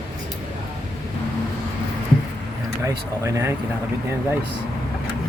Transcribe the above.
Yan guys, okay na yan. Kinakabit na yan guys.